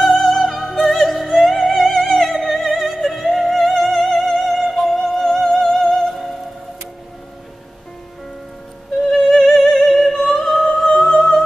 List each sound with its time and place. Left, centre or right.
0.0 s music: centre
9.1 s music: centre